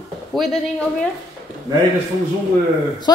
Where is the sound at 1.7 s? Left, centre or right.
Centre.